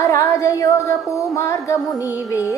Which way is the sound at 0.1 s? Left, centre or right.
Left.